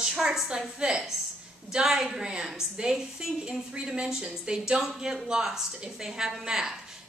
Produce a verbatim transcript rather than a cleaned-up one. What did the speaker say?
Charts like this, diagrams, they think in three dimensions. They don't get lost if they have a map.